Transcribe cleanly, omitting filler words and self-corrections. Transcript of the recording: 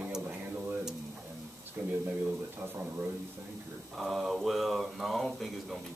Able to handle it, and it's going to be maybe a little bit tougher on the road, you think? Or? Well, no, I don't think it's going to be.